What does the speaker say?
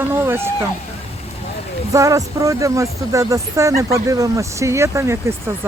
Остановочка. Зараз пройдемось туди до сцени, подивимось, чи є там якийсь.